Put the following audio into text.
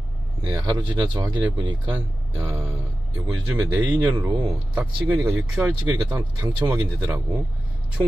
네, 하루 지나서 확인해 보니까 요거 요즘에 내 인연으로 딱 찍으니까 이 QR 찍으니까 딱 당첨 확인 되더라고. 총.